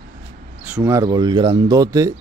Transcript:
Es un árbol grandote.